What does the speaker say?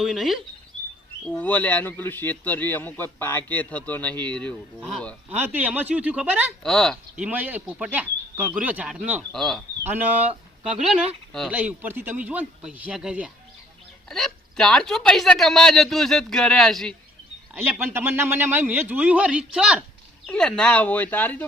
નહીં. ઉવ્વ લે, આનું પેલું શેતર રહ્યું, એમાં કોઈ પાકે થતો નહીં રહ્યું. ઉવ્વ. હા, તે એમાં શું થયું ખબર હે? હા. એમાં એ પોપટિયા કગર્યો ઝાડનો. અને કગર્યો ને એટલે એ ઉપરથી તમે જુઓ ને પૈસા ગર્યા. અરે ચારસો પૈસા કમા જતું છે ઘરે આશી. એટલે પણ તમને ના મને મેં જોયું હોય રીતસર. એટલે ના હોય તારી તો.